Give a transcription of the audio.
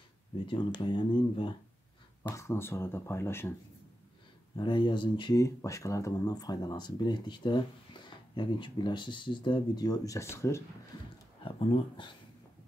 Videonu bəyənin və baxdıqdan sonra da paylaşın. Rəy yazın ki, başqaları da bundan faydalansın. Belə etdikdə yəqin ki, bilərsiniz siz də video üzə çıxır. Bunu.